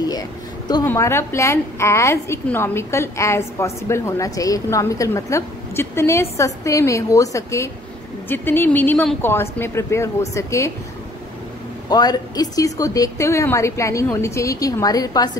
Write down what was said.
है। तो हमारा plan as economical as possible होना चाहिए। इकोनॉमिकल मतलब जितने सस्ते में हो सके, जितनी मिनिमम कॉस्ट में प्रिपेयर हो सके। और इस चीज़ को देखते हुए हमारी प्लानिंग होनी चाहिए कि हमारे पास।